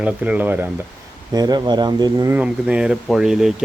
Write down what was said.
നീളത്തിലുള്ള വരാന്ത. നേരെ വരാന്തയിൽ നിന്ന് നമുക്ക് നേരെ പുഴയിലേക്ക്.